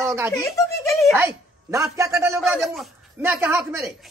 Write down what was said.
दरोगा जी तू की गेली है? नाच क्या कटल ओकरा जे मैं के हाथ में रे।